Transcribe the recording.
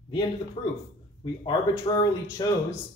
The end of the proof. We arbitrarily chose